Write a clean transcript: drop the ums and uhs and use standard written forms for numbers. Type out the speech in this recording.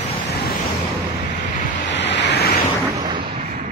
(no speech)